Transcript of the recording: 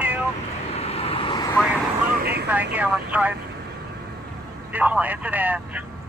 Wearing blue pink nightgown with stripes. Additional incident.